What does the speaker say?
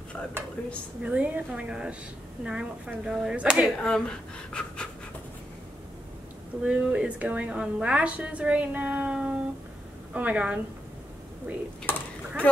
$5. Really? Oh my gosh. Now I want $5. Okay. Blue is going on lashes right now. Oh my god. Wait.